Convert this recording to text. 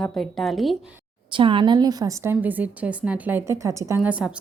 పెట్టాలి. ఛానల్ని first time visit చేసినట్లయితే ఖచ్చితంగా.